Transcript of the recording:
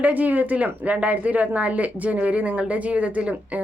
ജീവിതത്തിലും 2024 ജനുവരി നിങ്ങളുടെ ജീവിതത്തിലും